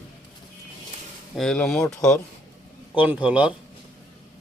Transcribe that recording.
এই হলো motor controller.